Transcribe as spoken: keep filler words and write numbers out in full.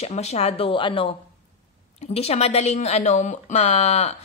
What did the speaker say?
Masyado, ano, hindi siya madaling, ano, ma...